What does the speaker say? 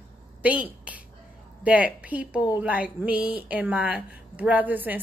Think that people like me and my brothers and